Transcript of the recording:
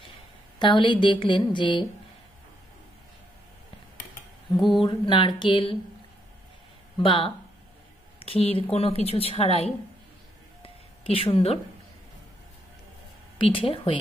তাহলেই দেখলেন যে গুড়, নারকেল বা ক্ষীর কোনো কিছু ছাড়াই কি সুন্দর পিঠে হয়ে।